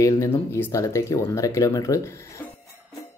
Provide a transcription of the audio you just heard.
നിന്നും ഈ സ്ഥലത്തേക്ക് 1.5 കിലോമീറ്റർ.